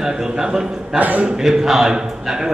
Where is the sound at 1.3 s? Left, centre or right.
Centre.